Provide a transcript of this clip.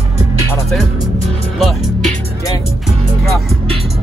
Alright, look, gang,